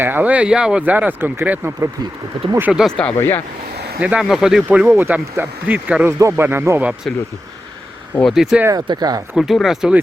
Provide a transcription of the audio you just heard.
Але я от зараз конкретно про плітку, тому що достало. Я недавно ходив по Львову, там та плітка роздобана, нова абсолютно. От, і це така культурна столиця.